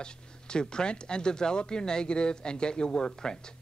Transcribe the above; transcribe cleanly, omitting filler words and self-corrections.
To print and develop your negative and get your work print.